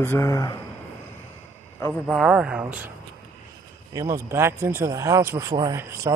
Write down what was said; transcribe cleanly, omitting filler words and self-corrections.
Was over by our house. He almost backed into the house before I saw.